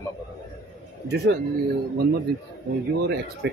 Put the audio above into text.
Joshua, one more thing, your expectation.